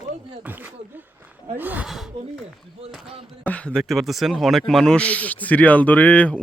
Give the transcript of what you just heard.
দেখতে পারতেছেন অনেক মানুষ সিরিয়াল ধরে।